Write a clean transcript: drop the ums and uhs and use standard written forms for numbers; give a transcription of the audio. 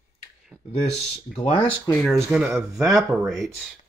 This glass cleaner is going to evaporate.